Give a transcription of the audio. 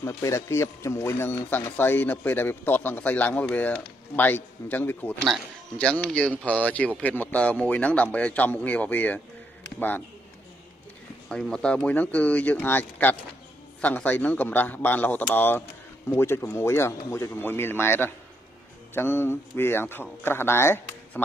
នៅពេលដែលគៀបជាមួយនឹងស័ង្កសីនៅពេលដែលវាផ្ទាត់ស័ង្កសីឡើងមកវាបែកអញ្ចឹងវាគ្រោះថ្នាក់អញ្ចឹងយើងប្រើជាប្រភេទ motor មួយហ្នឹងដើម្បីឲ្យចំមុខងាររបស់វាបាទហើយ motor មួយហ្នឹងគឺយើងអាចកាត់ស័ង្កសីហ្នឹងកម្រាស់បានរហូតដល់ 1.6 មីលីម៉ែត្រអញ្ចឹងវាយ៉ាងក្រាស់ដែរ។